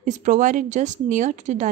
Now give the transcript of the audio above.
is provided just near to the